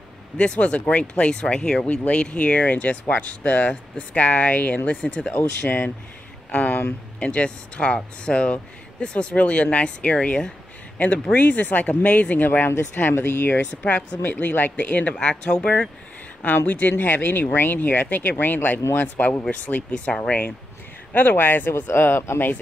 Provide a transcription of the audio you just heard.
This was a great place right here. We laid here and just watched the sky and listened to the ocean and just talked. So this was really a nice area. And the breeze is like amazing around this time of the year. It's approximately like the end of October. We didn't have any rain here. I think it rained like once while we were asleep. We saw rain. Otherwise, it was amazing.